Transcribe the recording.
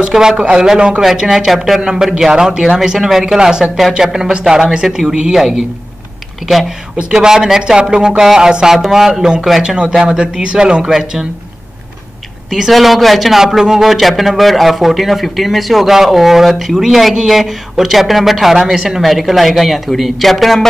उसके बाद अगला लॉन्ग क्वेश्चन है चैप्टर नंबर 11 और 13 में से न्यूमेरिकल आ सकता है और चैप्टर नंबर 17 में से थ्योरी ही आएगी, ठीक है। उसके बाद नेक्स्ट आप लोगों का सातवां लॉन्ग क्वेश्चन होता है, मतलब तीसरा लॉन्ग क्वेश्चन। तीसरा लॉन्ग क्वेश्चन आप लोगों को चैप्टर नंबर 14 और 15 में से होगा और थ्योरी आएगी ये, और चैप्टर नंबर 18 में से न्यूमेरिकल आएगा या theory. Chapter number